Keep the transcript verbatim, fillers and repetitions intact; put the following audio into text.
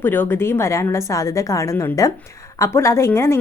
പുരോഗതിയും വരാനുള്ള സാധ്യത കാണുന്നുണ്ട്. അപ്പോൾ അതെങ്ങനെ?